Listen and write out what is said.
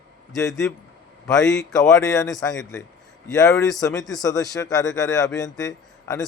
जयदीप भाई कवाडे यांनी सांगितले. यावेळी समिती सदस्य, कार्यकारी अभियंते आणि